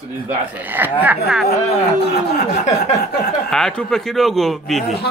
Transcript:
Atupe kidogo bibi.